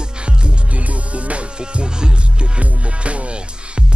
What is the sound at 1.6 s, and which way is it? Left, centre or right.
Music, right.